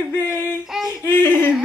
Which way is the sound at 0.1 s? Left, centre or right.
Left.